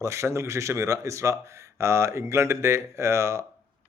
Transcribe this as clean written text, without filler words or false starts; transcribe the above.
വർഷങ്ങൾക്ക് ശേഷം ഇംഗ്ലണ്ടിന്റെ.